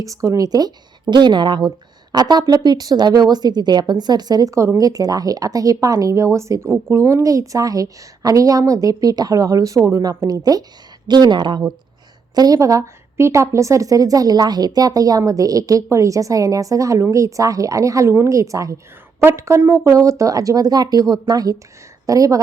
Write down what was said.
Mix करून इथे घेणार आहोत. आता आपलं पीठसुद्धा व्यवस्थित इथे आपण सरसरीत करून घेतलेलं आहे. आता हे पाणी व्यवस्थित उकळून घ्यायचं आहे आणि यामध्ये पीठ हळूहळू सोडून आपण इथे घेणार आहोत. तर हे बघा, पीठ आपलं सरसरीत झालेलं आहे. ते आता यामध्ये एक एक पळीच्या साहाय्याने असं घालून घ्यायचं आहे आणि हलवून घ्यायचं आहे. पटकन मोकळं होतं, अजिबात गाठी होत नाहीत. तर हे बघा.